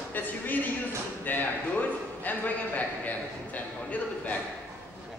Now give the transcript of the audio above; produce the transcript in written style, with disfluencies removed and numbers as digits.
That she really uses it there. Good. And bring it back again in tempo, a little bit back.